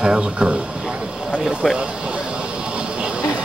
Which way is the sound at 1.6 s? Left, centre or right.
Centre.